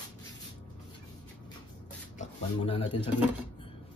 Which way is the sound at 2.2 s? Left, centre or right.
Centre.